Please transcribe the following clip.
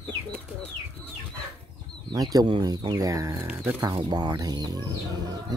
Nói chung thì con gà tích pha hồ bò thì nói